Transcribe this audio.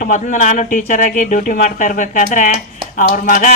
ಮೊದಲು ನಾನು ಟೀಚರಾಗಿ ಡ್ಯೂಟಿ ಮಾಡ್ತಾ ಇರಬೇಕಾದ್ರೆ ಅವ್ರ ಮಗ.